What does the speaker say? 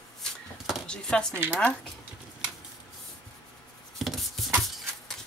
J'efface mes marques.